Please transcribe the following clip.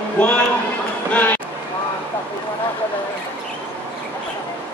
1, 9.